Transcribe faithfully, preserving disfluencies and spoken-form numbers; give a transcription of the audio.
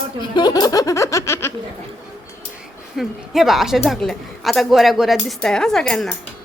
हे बा, अशा झाकल्या. आता गोऱ्या गोऱ्या दिसताय हा सगळ्यांना.